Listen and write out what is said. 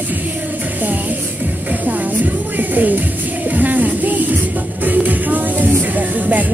12 13 14 15 อีกแบบ